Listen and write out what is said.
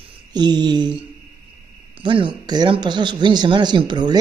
Y bueno, querrán pasar su fin de semana sin problema.